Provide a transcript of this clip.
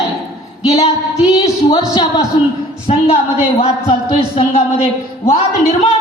गेल्या 30 वर्षापासून संघामध्ये वाद चालतोय, संघामध्ये वाद निर्माण.